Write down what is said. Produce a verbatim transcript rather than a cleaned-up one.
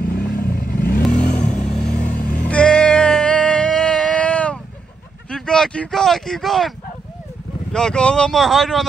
Damn! Keep going, keep going, keep going. Yo, go a little more harder on the